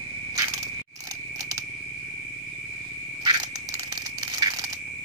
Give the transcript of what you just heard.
(no speech)